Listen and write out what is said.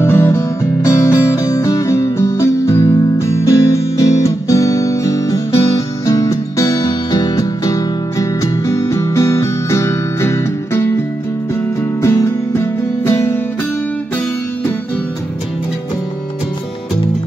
(no speech)